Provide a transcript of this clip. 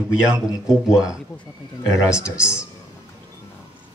Ndugu yangu mkubwa Erastus.